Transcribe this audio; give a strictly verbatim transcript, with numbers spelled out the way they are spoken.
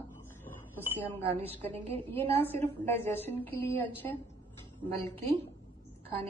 उससे हम गार्निश करेंगे। ये ना सिर्फ डाइजेशन के लिए अच्छा है, बल्कि खाने।